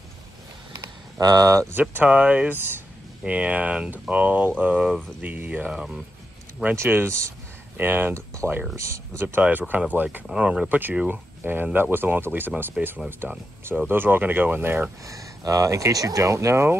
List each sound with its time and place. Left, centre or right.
1.2 s speech: right
1.7 s speech: right
2.0 s speech: centre
2.5 s speech: right
3.3 s speech: centre
5.7 s speech: centre
6.6 s speech: right
8.7 s speech: right
9.4 s speech: right
10.2 s speech: centre
11.0 s speech: right
15.0 s speech: right